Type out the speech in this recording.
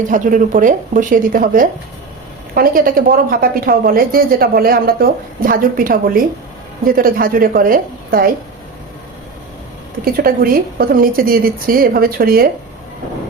ঝাঁঝুরের উপরে বসিয়ে দিতে হবে। অনেকে এটাকে বড় ভাপা পিঠাও বলে, যে যেটা বলে, আমরা তো ঝাঁঝুর পিঠা বলি, যেহেতু এটা ঝাঁঝুরে করে তাই। তো কিছুটা গুঁড়ি প্রথম নিচে দিয়ে দিচ্ছি এভাবে ছড়িয়ে।